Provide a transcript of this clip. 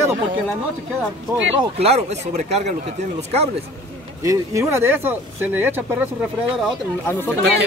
Porque en la noche queda todo rojo, claro, es sobrecarga lo que tienen los cables. Y una de esas se le echa a perder su refrigerador a otra, a nosotros.